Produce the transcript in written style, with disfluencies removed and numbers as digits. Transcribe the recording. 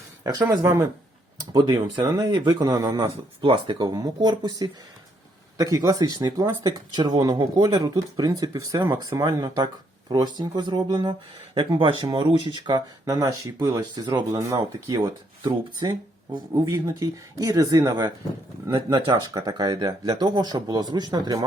Якщо ми з вами подивимося на неї, виконана у нас в пластиковому корпусі. Такий класичний пластик червоного кольору. Тут, в принципі, все максимально так простенько зроблено. Як ми бачимо, ручечка на нашій пилочці зроблена на отакій от трубці увігнутій, і резинова натяжка така йде для того, щоб було зручно тримати.